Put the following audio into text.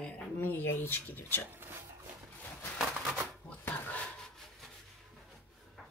Мне яички, девчата. Вот так.